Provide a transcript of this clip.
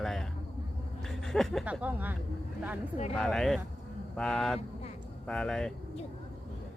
อะไรอ่ะ ตากล้องอ่านหนังสือ ปลาอะไร ปลาอะไร